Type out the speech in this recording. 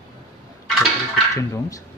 Total 15 rooms.